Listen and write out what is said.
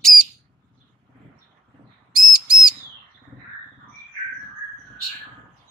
(no speech)